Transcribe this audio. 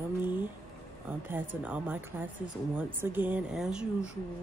Me, I'm passing all my classes once again as usual.